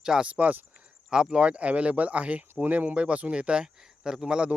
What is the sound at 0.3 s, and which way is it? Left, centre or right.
Speech, right.